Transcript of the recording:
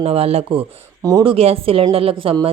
వాళ్ళకు 3 గ్యాస్ సిలిండర్లకు సంబంధించి.